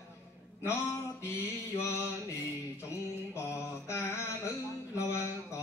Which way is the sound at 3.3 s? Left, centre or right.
Left.